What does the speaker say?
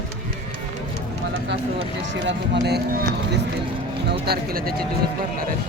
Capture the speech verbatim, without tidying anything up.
तुम्हाला कासवरच्या शिरा तुम्हाला दिसतील. नऊ तारखेला त्याचे दिवस भरणार आहेत.